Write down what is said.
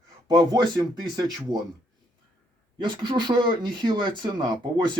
По 8 тисяч вон. Я скажу, що нехилая цена. По 8.